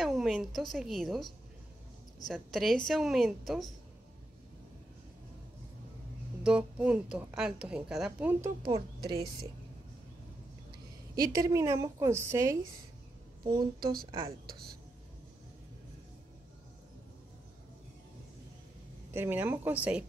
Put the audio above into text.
Aumentos seguidos, o sea, 13 aumentos, 2 puntos altos en cada punto por 13. Y terminamos con 6 puntos altos. Terminamos con 6.